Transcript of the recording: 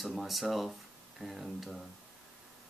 Of myself, and.